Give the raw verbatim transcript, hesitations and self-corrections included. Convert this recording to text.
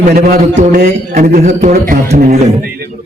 അനുവാദത്തോടെ, അനുഗ്രഹത്തോടെ, പ്രാർത്ഥനയോടെ.